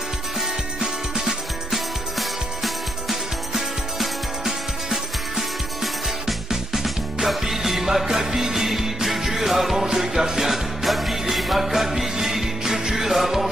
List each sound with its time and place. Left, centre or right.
1.7 s music: centre